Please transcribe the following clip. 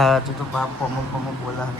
તું તો પાપ કોમો કોમો બોલા.